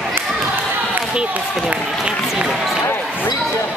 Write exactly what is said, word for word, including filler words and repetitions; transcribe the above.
I hate this video and I can't see this.